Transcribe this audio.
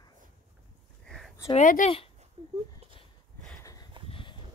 So ready?